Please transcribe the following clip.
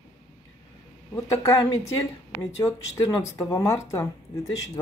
Вот такая метель метет 14 марта 2020.